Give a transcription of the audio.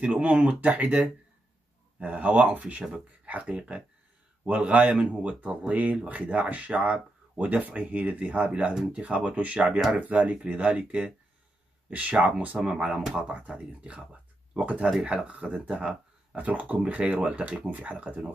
الأمم المتحدة هواء في شبك الحقيقة، والغاية منه هو التضليل وخداع الشعب ودفعه للذهاب إلى هذه الانتخابات، والشعب يعرف ذلك، لذلك الشعب مصمم على مقاطعة هذه الانتخابات. وقت هذه الحلقة قد انتهى، أترككم بخير وألتقيكم في حلقة أخرى.